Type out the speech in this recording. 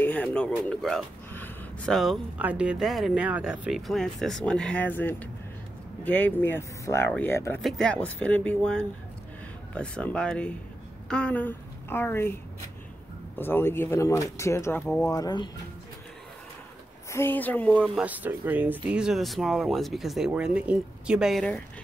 Have no room to grow. So I did that, and now I got 3 plants. This one hasn't gave me a flower yet, but I think that was finna be one. But somebody, Anna, Ari, was only giving them a teardrop of water. These are more mustard greens. These are the smaller ones because they were in the incubator.